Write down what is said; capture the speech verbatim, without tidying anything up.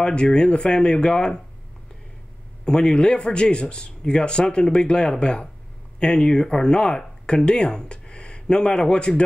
You're in the family of God. When you live for Jesus, you got something to be glad about. And you are not condemned. No matter what you've done.